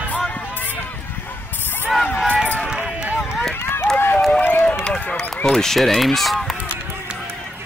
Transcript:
Holy shit, Ames.